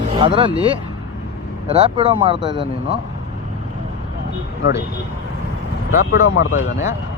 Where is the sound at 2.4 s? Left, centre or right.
Left.